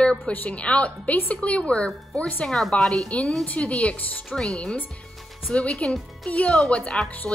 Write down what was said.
Pushing out. Basically, we're forcing our body into the extremes so that we can feel what's actually